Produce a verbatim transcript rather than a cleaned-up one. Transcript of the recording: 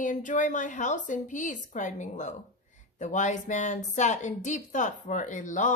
Enjoy my house in peace, cried Minglo. The wise man sat in deep thought for a long